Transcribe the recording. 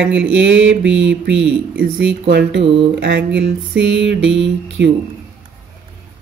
Angle ABP is equal to angle CDQ.